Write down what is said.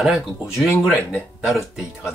750円ぐらいに、ね、なるっていった。